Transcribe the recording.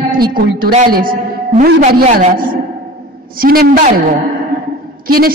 Y culturales muy variadas, sin embargo, quienes